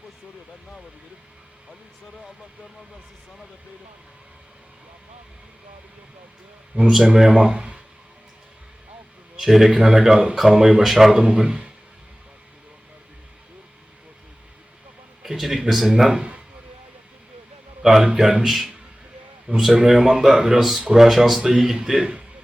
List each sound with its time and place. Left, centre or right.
6.7 s speech: right
7.3 s speech: centre
9.3 s a man's voice: centre
11.2 s speech: centre
15.2 s a man's voice: centre
17.8 s a man's voice: centre
18.4 s a man's voice: centre